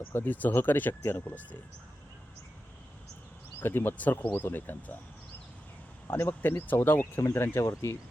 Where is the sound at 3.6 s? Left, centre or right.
Left.